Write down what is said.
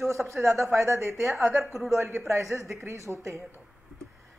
जो सबसे ज़्यादा फायदा देते हैं अगर क्रूड ऑयल के प्राइसेस डिक्रीज होते हैं तो।